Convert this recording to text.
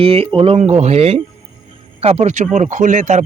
উলঙ্গ হয়ে কাপড় চোপড় খুলে তার।